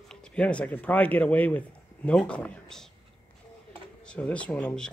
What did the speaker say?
To be honest, I could probably get away with no clamps. So this one I'm just